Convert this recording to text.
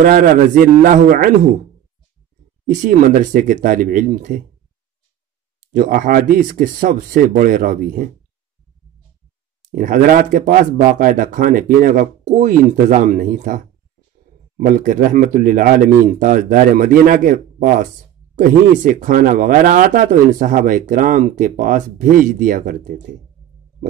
हुरैरा रज़ियल्लाहु अन्हु इसी मदरसे के तालिब इल्म थे, जो अहादीस के सबसे बड़े रावी हैं। इन हज़रात के पास बाकायदा खाने पीने का कोई इंतज़ाम नहीं था, बल्कि रहमतुल लिल आलमीन ताजदार मदीना के पास कहीं से खाना वगैरह आता तो इन सहाबा इकराम के पास भेज दिया करते थे।